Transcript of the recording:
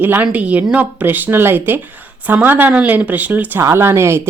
ఇలాంటి ఎన్నో ప్రశ్నలు అయితే సమాధానం లేని ప్రశ్నలు చాలానే అయితే.